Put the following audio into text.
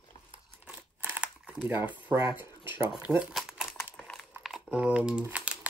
We got Frac Chocolate.